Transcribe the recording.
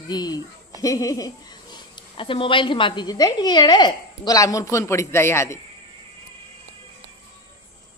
G. ଆଉ ସେ mobile ଥି ମାତିଛେ, ଦେଖ ଟିକେ ଇଆଡ଼େ। ଗଲା, ମୋର୍ ଫୋନ୍ ପଡ଼ିଥିଲା ଇହାଦେ।